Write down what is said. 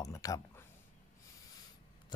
นะครับ